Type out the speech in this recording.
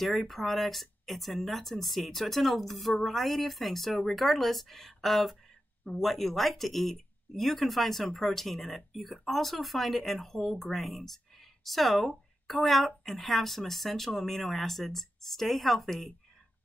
Dairy products, it's in nuts and seeds. So it's in a variety of things. So regardless of what you like to eat, you can find some protein in it. You can also find it in whole grains. So go out and have some essential amino acids. Stay healthy.